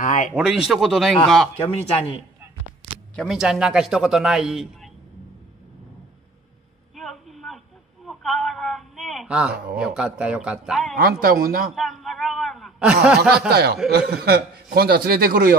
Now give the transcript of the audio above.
はい。俺に一言ねんか。きょみにちゃんに。きょみちゃんになんか一言ない？病気も一つも変わらんね。あ、よかったよかった。あんたもな。あ、分かったよ。今度は連れてくるよ。